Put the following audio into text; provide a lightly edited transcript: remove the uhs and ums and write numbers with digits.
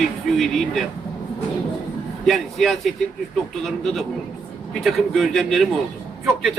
Meclisi üyeliğim de yaptım. Yani siyasetin üst noktalarında da bulundum. Bir takım gözlemlerim oldu. Çok detaylı.